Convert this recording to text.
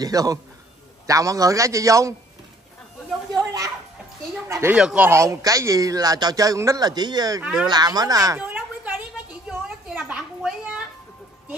Vậy luôn. Chào mọi người cái chị Dung. Chị Dung vui lắm. Chị Dung là chỉ giờ cô hồn cái gì là trò chơi con nít là chỉ đều làm hết à. Vui lắm, quý coi đi mấy chị vui lắm, chị là bạn của Quý á. Chị.